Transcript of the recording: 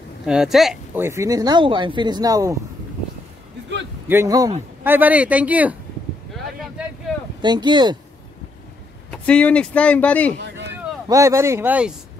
Che, we finish now. I'm finished now. It's good. Going home. Hi, buddy. Thank you. You're welcome. Thank you. Thank you. See you next time, buddy. Bye, buddy. Bye.